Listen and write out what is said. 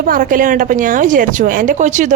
പറക്കൽ കണ്ടപ്പോൾ ഞാൻ വിചാരിച്ചു എന്റെ കൊച്ചു.